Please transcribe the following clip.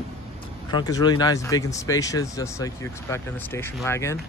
Trunk is really nice, big and spacious, just like you expect in a station wagon.